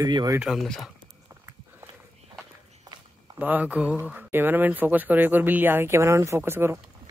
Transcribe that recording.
ये भाई डरावना सा। भागो, कैमरामैन फोकस करो, एक और बिल्ली आ गई, कैमरामैन फोकस करो।